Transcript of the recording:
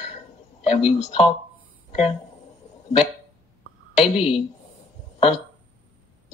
And we was talking. Baby, first.